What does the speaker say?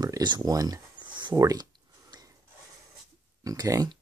Is 140. Okay.